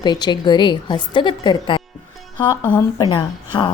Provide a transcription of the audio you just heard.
कृपेचे गरे हस्तगत करताय. हा अहमपणा, हा.